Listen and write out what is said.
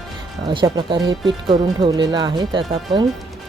अशा प्रकारे हे पीठ करून ठेवलेलं आहे. त्यात आपण